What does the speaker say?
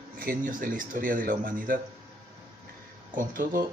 Genios de la historia de la humanidad. Con todo